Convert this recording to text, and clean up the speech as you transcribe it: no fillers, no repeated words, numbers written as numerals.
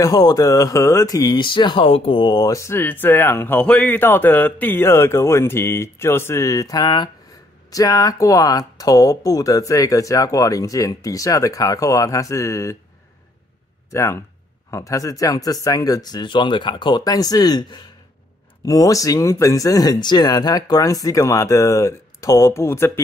后的合体效果是这样，好，会遇到的第二个问题就是它加挂头部的这个加挂零件底下的卡扣啊，它是这样，好，它是这样，这三个直装的卡扣，但是模型本身很贱啊，它 Grand Sigma 的头部这边。